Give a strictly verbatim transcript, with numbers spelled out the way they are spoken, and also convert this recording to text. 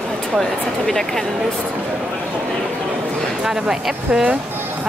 Na toll, jetzt hat er wieder keine Lust. Gerade bei Apple.